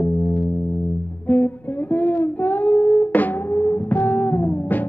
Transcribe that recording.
(no speech)